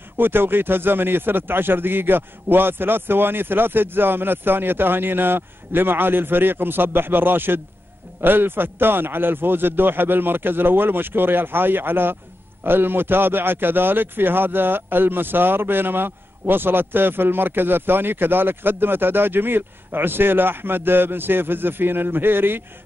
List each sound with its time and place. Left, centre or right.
0.2 s a man's voice: right